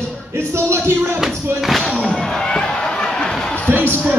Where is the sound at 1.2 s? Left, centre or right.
Centre.